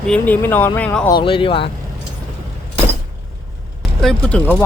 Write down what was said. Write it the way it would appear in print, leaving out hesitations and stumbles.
ดีไม่ดีไม่นอนแม่งแล้วออกเลยดีกว่า เอ้ยพูดถึงเขา